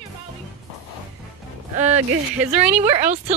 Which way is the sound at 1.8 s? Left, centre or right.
Right.